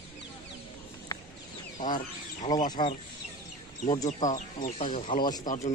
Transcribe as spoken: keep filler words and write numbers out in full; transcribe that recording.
তার ভালোবাসার মর্যাদা এবং তাকে ভালোবাসি তার জন্য।